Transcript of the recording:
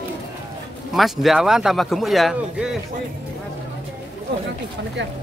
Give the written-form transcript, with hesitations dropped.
Mas Ndawan tambah gemuk ya.